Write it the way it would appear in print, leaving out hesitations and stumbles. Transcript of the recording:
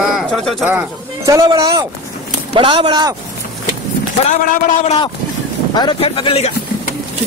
चलो चलो चलो चलो, बढ़ाओ बढ़ाओ बढ़ाओ बढ़ाओ बढ़ाओ बढ़ाओ बढ़ाओ। अरे खेत पकड़ लेगा।